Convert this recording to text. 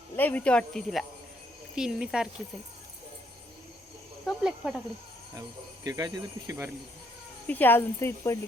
लय भीती वाटते तिला. तीन मी सारखीच आहे. संपले का फटाकडे? अहो, ते काय तिथं पिशी भरली. पिशी अजून तरीच पडली.